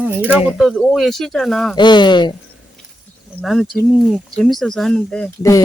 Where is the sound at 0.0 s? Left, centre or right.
Centre.